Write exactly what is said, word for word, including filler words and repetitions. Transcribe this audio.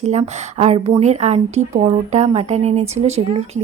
আর বোনের আন্টি পরোটা, মাটন এনেছিল, সেগুলোর।